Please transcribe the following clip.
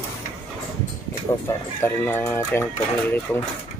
Ito, papunta rin na natin ang tornilyo itong.